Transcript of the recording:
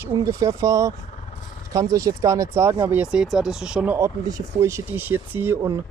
Ich ungefähr fahre. Ich kann es euch jetzt gar nicht sagen, aber ihr seht ja, das ist schon eine ordentliche Furche, die ich hier ziehe. Und